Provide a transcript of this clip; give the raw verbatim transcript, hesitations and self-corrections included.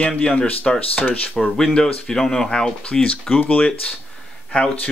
M D under start search for Windows. If you don't know how, please Google it. How to.